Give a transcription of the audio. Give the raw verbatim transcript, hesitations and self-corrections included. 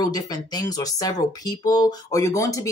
Different things or several people, or you're going to be